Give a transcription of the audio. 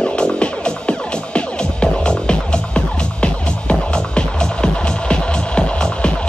(no speech)